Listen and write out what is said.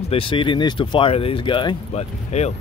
The city needs to fire this guy, but hell,